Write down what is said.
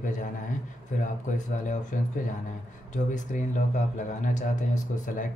पे जाना है, फिर आपको इस वाले ऑप्शन पे जाना है। जो भी स्क्रीन लॉक आप लगाना चाहते हैं उसको सेलेक्ट।